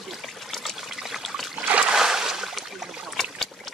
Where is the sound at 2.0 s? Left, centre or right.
Centre.